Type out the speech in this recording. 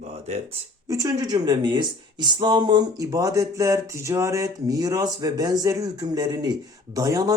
İbadet. Üçüncü cümlemiz, İslam'ın ibadetler, ticaret, miras ve benzeri hükümlerini dayanak